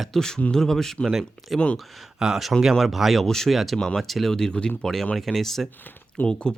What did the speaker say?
এত সুন্দরভাবে মানে এবং সঙ্গে আমার ভাই অবশ্যই আছে, মামার ছেলেও দীর্ঘদিন পরে আমার এখানে এসছে, ও খুব।